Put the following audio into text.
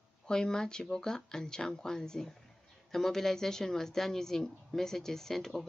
Hoima, Kiboga, and Kyankwanzi. The mobilization was done using messages sent over